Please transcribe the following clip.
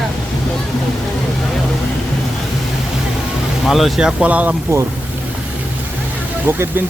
Malaysia Kuala Lumpur Bukit.